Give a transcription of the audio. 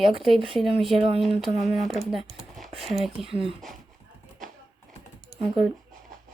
Jak tutaj przyjdą zieloni, no to mamy naprawdę przekichane.